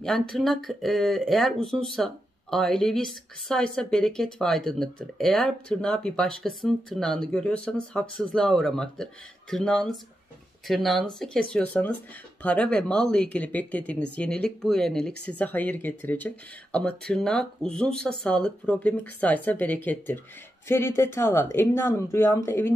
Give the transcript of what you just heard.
Yani tırnak eğer uzunsa ailevi, kısaysa bereket ve aydınlıktır. Eğer tırnağı bir başkasının tırnağını görüyorsanız haksızlığa uğramaktır. Tırnağınızı kesiyorsanız para ve malla ilgili beklediğiniz yenilik, bu yenilik size hayır getirecek. Ama tırnak uzunsa sağlık problemi, kısaysa berekettir. Feride Talal, Emine Hanım rüyamda evin